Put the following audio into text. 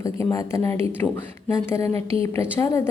ಬಗ್ಗೆ ಮಾತನಾಡಿದ್ರು. ನಂತರ ನಟಿ ಪ್ರಚಾರದ.